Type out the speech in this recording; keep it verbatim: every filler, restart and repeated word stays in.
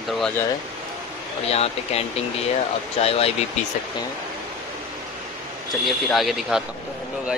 दरवाज़ा है और यहाँ पे कैंटीन भी है, आप चाय वाय भी पी सकते हैं। चलिए फिर आगे दिखाता हूँ। तो हेलो गाइस।